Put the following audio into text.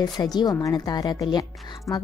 സജീവമാണ് താര കല്യാൺ.